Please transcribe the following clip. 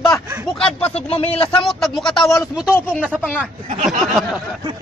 Ba, bukad pa sa gumamila, samot nagmukatawa, los mutupong na sa panga.